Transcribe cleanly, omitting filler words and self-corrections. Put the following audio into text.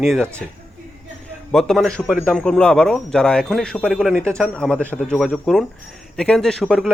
নিয়ে যাচ্ছে। বর্তমানে সুপারির দাম কমলো আবারও। যারা এখনই সুপারিগুলো নিতে চান আমাদের সাথে যোগাযোগ করুন। এখানে যে সুপারিগুলো